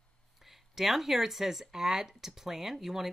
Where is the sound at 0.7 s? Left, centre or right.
Centre.